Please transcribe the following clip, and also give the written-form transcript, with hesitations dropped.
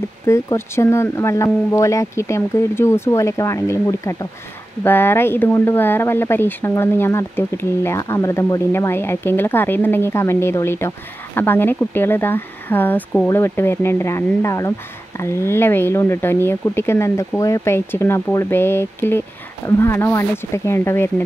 എടുത്ത് കുറച്ചൊന്ന് വെള്ളം പോലെ ആക്കിയിട്ട് നമുക്ക് ഒരു ജ്യൂസ് പോലെയൊക്കെ വേണമെങ്കിലും കുടിക്കാം കേട്ടോ. വേറെ ഇതുകൊണ്ട് വേറെ വല്ല പരീക്ഷണങ്ങളൊന്നും ഞാൻ നടത്തി നോക്കിയിട്ടില്ല അമൃതം പൊടീന്റെ മാതിരി. ആർക്കെങ്കിലുമൊക്കെ അറിയുന്നുണ്ടെങ്കിൽ കമൻറ്റ് ചെയ്തോളൂ കേട്ടോ. അപ്പോൾ അങ്ങനെ കുട്ടികൾ ഇതാ സ്കൂൾ വിട്ട് വരുന്നുണ്ട് രണ്ടാളും. നല്ല വെയിലുണ്ട് കേട്ടോ. നീ കുട്ടിക്ക് എന്തൊക്കെയോ പയച്ചിക്കണം. അപ്പോൾ ബാക്കിൽ വേണോ വേണ്ട വെച്ചിട്ടൊക്കെയാണ് കേട്ടോ വരുന്നത്.